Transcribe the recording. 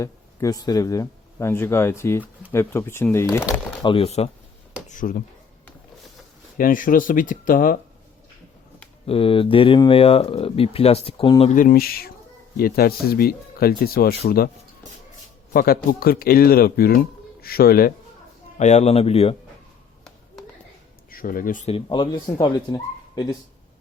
Gösterebilirim. Bence gayet iyi. Laptop için de iyi. Alıyorsa. Düşürdüm. Yani şurası bir tık daha derin veya bir plastik konulabilirmiş. Yetersiz bir kalitesi var şurada. Fakat bu 40-50 liralık bir ürün. Şöyle ayarlanabiliyor. Şöyle göstereyim. Alabilirsin tabletini. Edis.